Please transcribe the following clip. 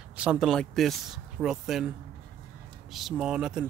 Something like this, real thin, small, nothing.